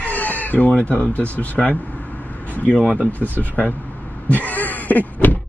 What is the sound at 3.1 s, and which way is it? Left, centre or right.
Speech, left.